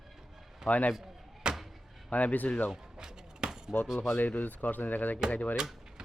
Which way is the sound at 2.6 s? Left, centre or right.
Centre.